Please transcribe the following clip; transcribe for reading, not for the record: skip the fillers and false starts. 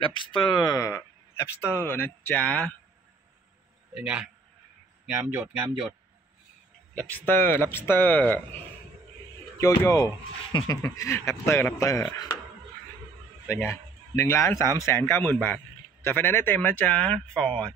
Raptor Raptor นะจ๊ะ เป็นไง งามหยด งามหยด Raptor Raptor โยโย่ Raptor Raptor เป็นไง1,390,000 บาทจัดไฟแนนซ์ได้เต็มนะจ๊ะฟอร์ด